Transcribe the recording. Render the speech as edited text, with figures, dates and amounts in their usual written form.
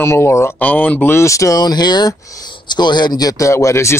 Our own bluestone here. Let's go ahead and get that wet. As you